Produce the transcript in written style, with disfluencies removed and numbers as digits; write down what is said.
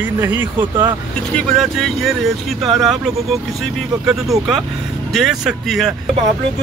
नहीं होता, इसकी वजह से ये रेस की तार आप लोगों को किसी भी वक्त धोखा दे सकती है। जब आप लोग।